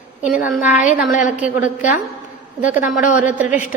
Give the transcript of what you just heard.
ഇനി നന്നായി നമ്മൾ ഇളക്കി കൊടുക്കുക. ഇതൊക്കെ നമ്മുടെ ഓരോരുത്തരുടെ ഇഷ്ടം.